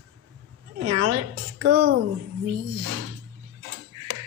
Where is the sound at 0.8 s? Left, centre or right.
Right.